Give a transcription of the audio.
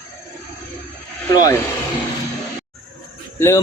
อร่อย เริ่ม